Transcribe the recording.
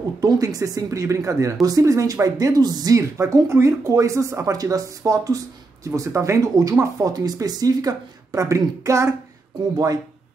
O tom tem que ser sempre de brincadeira. Você simplesmente vai deduzir, vai concluir coisas a partir das fotos que você está vendo ou de uma foto em específica para brincar com o boy.